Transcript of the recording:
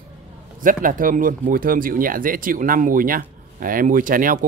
Rất là thơm luôn, mùi thơm dịu nhẹ dễ chịu, 5 mùi nhá. Đấy, mùi Chanel.